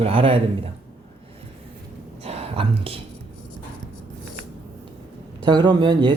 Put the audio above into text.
알아야 됩니다. 자, 암기. 자, 그러면 얘.